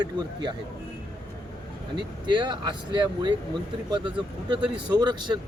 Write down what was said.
वरती आहेत आणि ते असल्यामुळे मंत्रिपदाचं कुठंतरी संरक्षण.